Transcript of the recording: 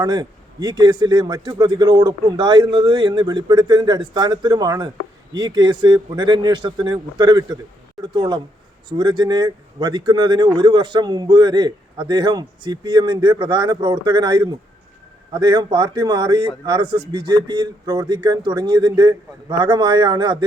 ആണ് ഈ കേസിലെ മറ്റു പ്രതികളോടൊപ്പം ഉണ്ടായിരുന്നത് എന്ന് വെളിപ്പെടുത്തിയതിന്റെ അടിസ്ഥാനത്തിലുമാണ് ഈ കേസ് പുനരന്വേഷണത്തിന് ഉത്തരവിട്ടത്. എടുത്തോളം സൂരജിനെ വധിക്കുന്നതിന് ഒരു വർഷം മുമ്പ് വരെ അദ്ദേഹം CPM-ന്റെ പ്രധാന പ്രവർത്തകനായിരുന്നു. അദ്ദേഹം പാർട്ടി മാറി RSS BJPയിൽ പ്രവർത്തിക്കാൻ തുടങ്ങിയതിന്റെ ഭാഗമായാണ്.